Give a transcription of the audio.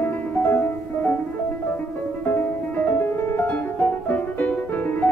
(no speech)